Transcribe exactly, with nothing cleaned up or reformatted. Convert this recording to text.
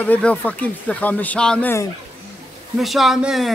באופקים, סליחה, משעמם, משעמם.